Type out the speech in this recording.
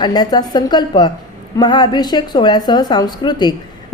आणण्याचा संकल्प महाअभिषेक सोहळ्यासह सांस्कृतिक.